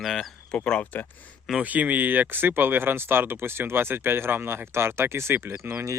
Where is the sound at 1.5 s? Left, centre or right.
Right.